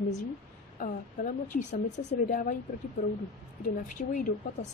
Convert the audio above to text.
Zmizí a velemladší samice se vydávají proti proudu, kde navštěvují doupata.